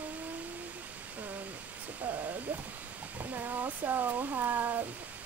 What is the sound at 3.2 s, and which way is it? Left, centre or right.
Speech, right.